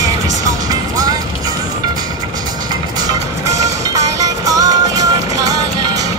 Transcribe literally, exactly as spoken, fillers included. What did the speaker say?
There is only one you. I like all your colors.